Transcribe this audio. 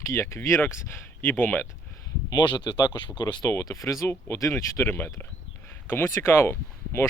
Такі як Віракс і Бомет. Можете також використовувати фрезу 1,4 метра. Кому цікаво, можете.